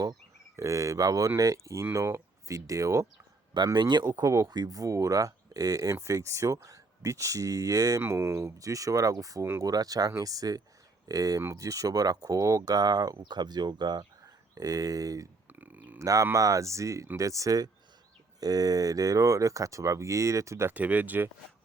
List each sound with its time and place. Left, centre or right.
0.5 s speech: right
2.6 s speech: right
3.8 s speech: right
4.0 s speech: right
4.5 s speech: right
8.0 s speech: right
14.5 s speech: right
15.4 s a sound: right
16.0 s speech: right
18.3 s speech: right
20.7 s speech: right